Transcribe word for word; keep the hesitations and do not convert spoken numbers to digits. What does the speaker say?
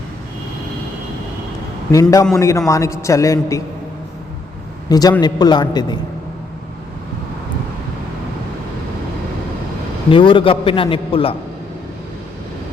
నిండా మునిగిన వానికి చలేంటి? నిజం నిప్పులాంటిది. నివురుగప్పిన నిప్పులా.